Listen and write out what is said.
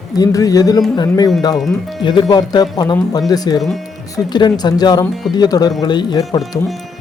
இன்று எதிலும் நன்மை உண்டாகும். எதிர்பார்த்த பணம் வந்து சேரும். சுக்கிரன் சஞ்சாரம் புதிய தொடர்புகளை ஏற்படுத்தும்.